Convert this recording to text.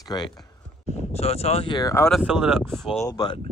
Great. So it's all here. I would have filled it up full, but